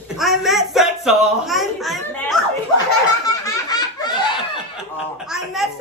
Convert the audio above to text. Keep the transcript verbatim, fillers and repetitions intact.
I met. That's all. I, I, I met.